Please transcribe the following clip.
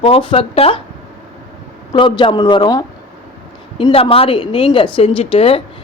பர்ஃபெக்டாக குலோப் ஜாமுன் வரும். இந்த மாதிரி நீங்கள் செஞ்சுட்டு.